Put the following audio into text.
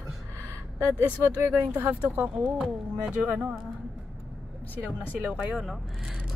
That is what we're going to have to Oh, medyo ano ah. Silaw na silaw kayo, no?